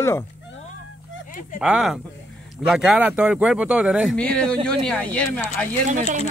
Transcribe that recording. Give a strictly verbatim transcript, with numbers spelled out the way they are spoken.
Ah, la cara, todo el cuerpo, todo tenés. Mire, don Johnny, ayer me, ayer me,